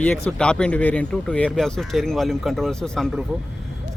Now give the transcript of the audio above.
VX top end variant, two air bags, steering volume controls, sun roof.